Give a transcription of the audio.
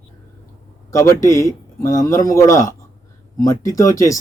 కాబట్టి మనందరం కూడా మట్టితో చేసిన.